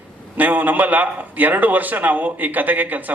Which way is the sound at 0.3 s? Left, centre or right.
Right.